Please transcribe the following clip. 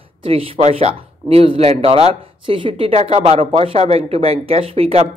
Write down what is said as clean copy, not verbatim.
30 পয়সা। New Zealand dollar 66 টাকা 12 পয়সা, bank to bank cash pick up.